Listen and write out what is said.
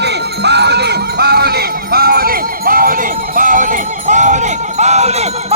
माऊली माऊली माऊली माऊली माऊली माऊली माऊली.